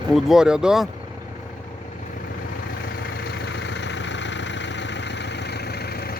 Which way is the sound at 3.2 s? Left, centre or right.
Left.